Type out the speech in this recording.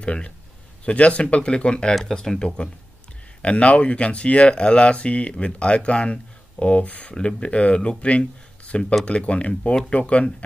Filled. So just simple click on add custom token, and now you can see here LRC with icon of Loopring. Simple click on import token.